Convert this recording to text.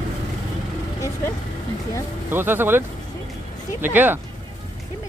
Eso es. ¿Te gusta ese boleto? Sí. ¿Le queda? Sí, me